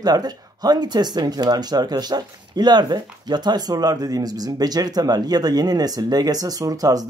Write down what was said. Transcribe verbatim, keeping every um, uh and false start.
Hangi testlerinkini vermişler arkadaşlar? İleride yatay sorular dediğimiz bizim beceri temelli ya da yeni nesil L G S soru tarzı.